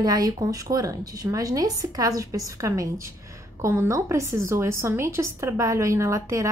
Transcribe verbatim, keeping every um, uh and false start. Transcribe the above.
Aí com os corantes. Mas nesse caso especificamente, como não precisou, é somente esse trabalho aí na lateral.